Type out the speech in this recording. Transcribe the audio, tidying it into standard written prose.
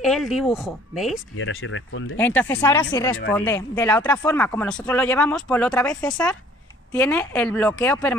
El dibujo, ¿veis? Y ahora sí responde. Entonces ahora sí responde. De la otra forma, como nosotros lo llevamos, por la otra vez César tiene el bloqueo permanente.